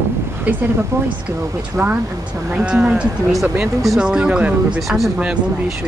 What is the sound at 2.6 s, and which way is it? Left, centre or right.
Speech, centre.